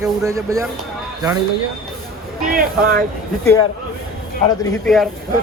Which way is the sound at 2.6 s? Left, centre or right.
Right.